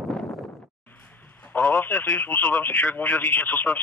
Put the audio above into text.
Ono vlastně svým způsobem si člověk může říct, že co jsme